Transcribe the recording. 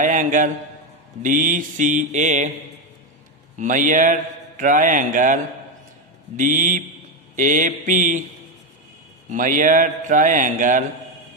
Triangle DCA, measure triangle DAP, measure triangle.